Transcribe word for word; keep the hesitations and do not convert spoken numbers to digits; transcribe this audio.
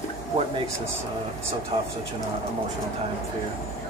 What makes this uh, so tough, such an uh, emotional time for you?